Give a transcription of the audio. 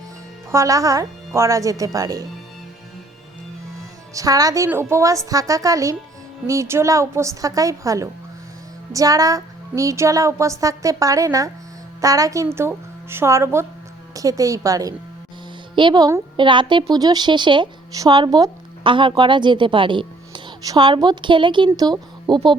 ফলাহার করা যেতে পারে। সারাদিন উপবাস থাকাকালীন নির্জলা উপোস থাকাই ভালো। যারা নির্জলা উপবাস থাকতে পারে না, তারা কিন্তু শরবত খেতেই পারেন এবং রাতে পুজোর শেষে শরবত আহার করা যেতে পারে। শরবত খেলে কিন্তু উপবাস।